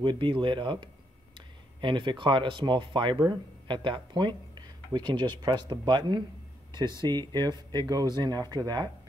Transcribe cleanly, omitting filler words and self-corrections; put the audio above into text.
Would be lit up. And if it caught a small fiber at that point, we can just press the button to see if it goes in after that.